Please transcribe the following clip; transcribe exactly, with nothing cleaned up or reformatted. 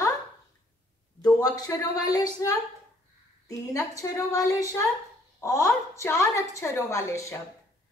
दो अक्षरों वाले शब्द, तीन अक्षरों वाले शब्द और चार अक्षरों वाले शब्द।